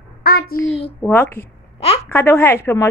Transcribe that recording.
Aqui. O Rock? É? Cadê o resto pra eu mostrar?